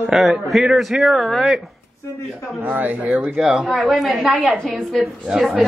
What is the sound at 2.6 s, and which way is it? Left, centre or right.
Speech, right.